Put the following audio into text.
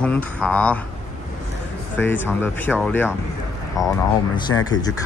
空塔，非常的漂亮。好，然后我们现在可以去看。